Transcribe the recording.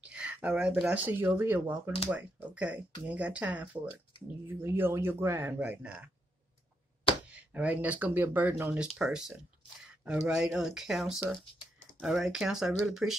All right, but I see you over here walking away, okay? You ain't got time for it. You're on your grind right now. All right, and that's going to be a burden on this person. All right, Cancer. All right, Cancer, I really appreciate